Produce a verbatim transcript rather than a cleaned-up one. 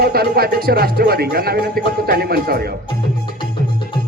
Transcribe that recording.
तालुका अध्यक्ष राष्ट्रवादी यांना विनंती करतो, त्यांनी मंचावर यावं.